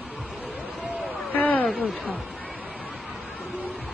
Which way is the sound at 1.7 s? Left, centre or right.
Left.